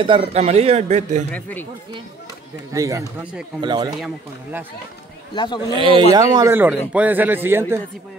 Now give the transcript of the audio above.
Amarilla, vete. Referee. ¿Por qué? Diga. Entonces, hola, hola. Con los lazos. Lazo con Ya vamos a ver el orden. ¿Puede ser el siguiente?